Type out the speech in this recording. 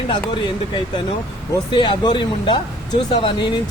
అఘోరి ఎందుకైతాను? వస్తే అఘోరి ముండా చూసావా, నీ నుంచి.